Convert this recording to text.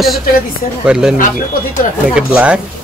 But let me make it black.